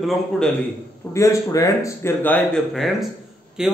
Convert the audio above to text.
Belong to Delhi. तो dear students, dear guys, dear friends,